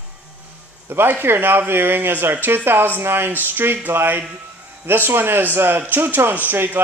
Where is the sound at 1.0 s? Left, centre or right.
Right.